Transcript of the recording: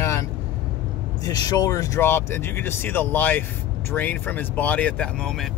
And his shoulders dropped, and you could just see the life drain from his body at that moment.